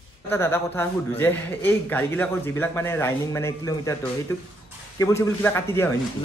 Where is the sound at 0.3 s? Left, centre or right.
Centre.